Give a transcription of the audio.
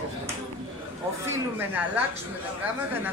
Οφείλουμε να αλλάξουμε τα πράγματα, να